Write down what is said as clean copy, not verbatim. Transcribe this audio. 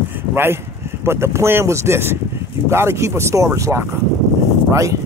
Right? But the plan was this. You got to keep a storage locker, right?